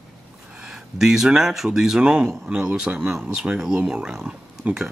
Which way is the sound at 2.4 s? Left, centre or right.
Right.